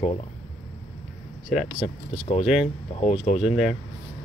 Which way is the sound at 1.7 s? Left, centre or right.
Left.